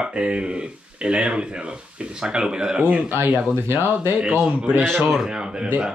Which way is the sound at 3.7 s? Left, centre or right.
Right.